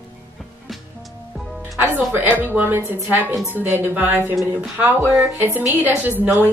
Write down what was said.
I just want for every woman to tap into that divine feminine power. And to me, that's just knowing